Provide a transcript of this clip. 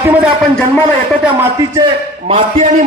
मातीमध्ये आपण जन्माला येतो, त्या मातीचे माती आणि.